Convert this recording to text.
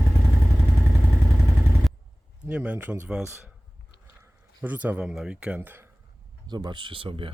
Nie męcząc Was, wrzucam Wam na weekend. Zobaczcie sobie.